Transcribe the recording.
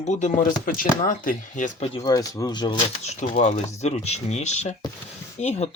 Будемо розпочинати. Я сподіваюся, ви вже влаштувались зручніше і готові.